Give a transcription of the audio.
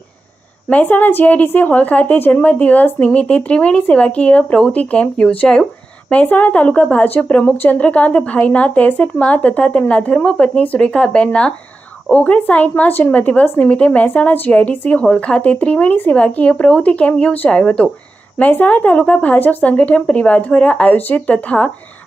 Mehsana GIDC hall ખાતે જન્મદિવસ નિમિત્તે ત્રિવેણી સેવાકીય પ્રવૃત્તિ કેમ્પ યોજાયો. મહેસાણા તાલુકા ભાજપ પ્રમુખ ચંદ્રકાંતભાઈના 63માં તથા તેમના ધર્મપત્ની સુરેખાબેનના 59માં જન્મદિવસ નિમિત્તે મહેસાણા જીઆઈડીસી હોલ ખાતે ત્રિવેણી સેવાકીય પ્રવૃત્તિ કેમ્પ યોજાયો હતો. મહેસાણા તાલુકા ભાજપ સંગઠન પરિવાર દ્વારા આયોજિત તથા